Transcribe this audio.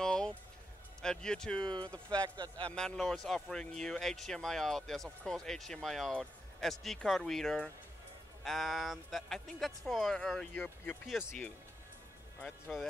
Due to the fact that Manlowe is offering you HDMI out, there's of course HDMI out, SD card reader, and I think that's for your PSU, right? So